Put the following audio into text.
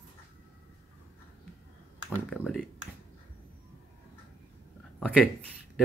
On kan balik. Okey.